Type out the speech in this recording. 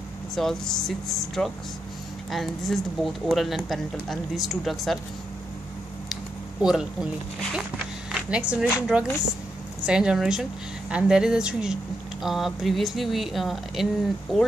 It's all six drugs, and this is the both oral and parenteral, and these two drugs are oral only. Okay, next generation drug is second generation, and there is a three. Previously we in old.